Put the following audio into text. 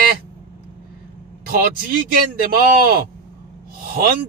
栃木県でも本